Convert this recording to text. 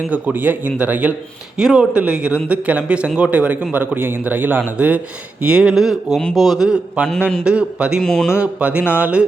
இயங்கக்கூடிய இந்த ரயில் ஈரோட்டில் இருந்து கிளம்பி செங்கோட்டை வரைக்கும் வரக்கூடிய இந்த ரயிலானது 7, 9, 12, 13, 14.